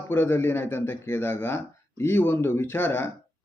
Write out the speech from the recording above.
ಪುರದಲ್ಲಿ ಏನಾಯ್ತು ಅಂತ ಕೇಳಿದಾಗ ಈ ಒಂದು ವಿಚಾರ.